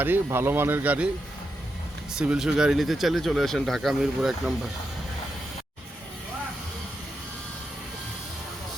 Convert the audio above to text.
গাড়ি, ভালো মানের গাড়ি, সিভিল গাড়ি নিতে চাইলে চলে আসেন ঢাকা মিরপুর 1 নম্বর।